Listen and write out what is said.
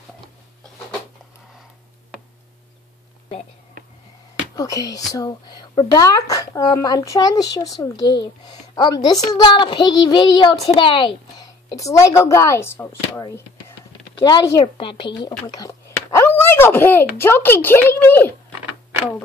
Okay, so we're back. I'm trying to show some game. This is not a piggy video today. It's Lego guys. Oh, sorry. Get out of here, bad piggy. Oh my god. I'm a Lego pig! Joking, kidding me? Oh.